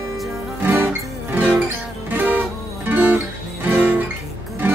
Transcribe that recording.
जहाँ।